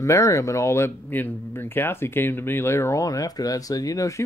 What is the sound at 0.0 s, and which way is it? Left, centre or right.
Speech, left.